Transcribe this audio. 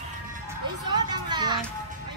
Tỷ số đang là.